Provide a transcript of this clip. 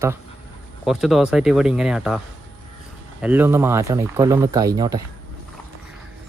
കുറച്ച് ദിവസമായിട്ട് ഇവിടെ ഇങ്ങനെയാട്ടാ. എല്ലാം ഒന്ന് മാറ്റണം, ഇക്കൊല്ലം ഒന്ന് കഴിഞ്ഞോട്ടെ.